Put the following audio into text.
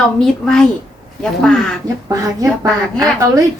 มิดไว้ อย่าปาก อย่าปาก อย่าปาก อักเอาเลย